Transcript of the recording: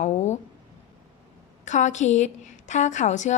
ข้อคิด ถ้าเขาเชื่อ